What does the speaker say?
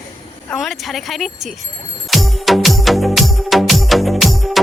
আমার ছাড়ে খাই নিচ্ছিস।